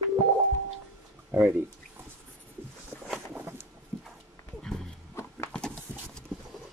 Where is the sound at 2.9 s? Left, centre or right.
Centre.